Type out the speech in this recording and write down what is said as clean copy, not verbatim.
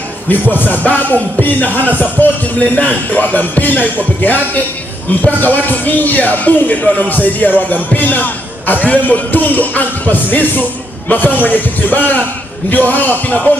Ni kwa sababu Mpina hana sapoti mle ndani. Luhaga Mpina yuko peke yake, mpaka watu nje ya bunge ndo wanamsaidia Luhaga Mpina, akiwemo Tundu Antipas Lissu, makamu mwenyekiti bara, ndio hawa akina.